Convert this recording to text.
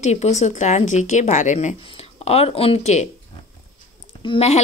टीपू सुल्तान जी के बारे में और उनके महल।